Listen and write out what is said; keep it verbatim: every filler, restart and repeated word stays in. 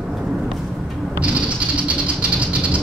(no speech)